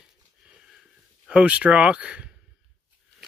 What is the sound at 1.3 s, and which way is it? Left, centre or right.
Speech, centre.